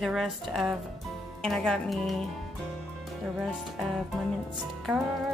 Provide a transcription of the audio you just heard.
The rest of, and I got me the rest of my mint sticker.